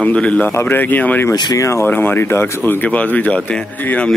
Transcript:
अल्हम्दुलिल्लाह। अब रह गई हमारी मछलियाँ और हमारी डक्स, उनके पास भी जाते हैं जी। हम।